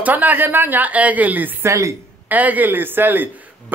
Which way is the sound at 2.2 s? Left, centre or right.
Right.